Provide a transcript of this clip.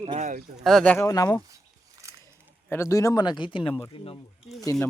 দাদা দেখাও, নামো। এটা 2 নম্বর নাকি 3 নম্বর? 3 নম্বর।